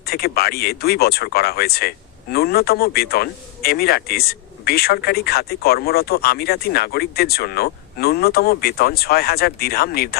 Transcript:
থেকে বাড়িয়ে 2 বছর করা হয়েছে। ন্যূনতম বেতন এমিরাটিস বেসরকারি খাতে কর্মরত আমিরাতি নাগরিকদের জন্য ন্যূনতম বেতন ৬,০০০ দিরহাম নির্ধারণ।